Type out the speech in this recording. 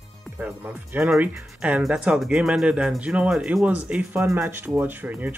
Player of the Month for January. And that's how the game ended. And you know what? It was a fun match to watch for a neutral.